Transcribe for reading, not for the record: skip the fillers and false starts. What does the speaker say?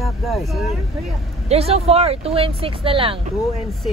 Up, guys. They're so far. 2 and 6 na lang. 2 and 6.